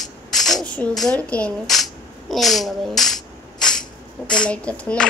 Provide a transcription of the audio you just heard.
तो sugar cane नहीं लूँगा भाई मैं, कोई लाइटर थोड़ा।